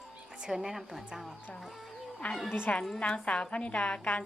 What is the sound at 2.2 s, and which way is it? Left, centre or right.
A woman's voice, left.